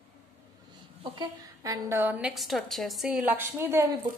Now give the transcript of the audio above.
Okay, and next వచ్చేసి లక్ష్మీదేవి.